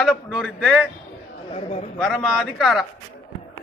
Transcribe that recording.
ಹಾಲಪ್ಪನವರಿದ್ದೇ ಪರಮಾಧಿಕಾರ.